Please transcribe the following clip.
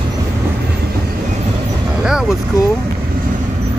That was cool.